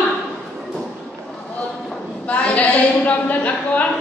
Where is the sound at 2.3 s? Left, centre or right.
Left.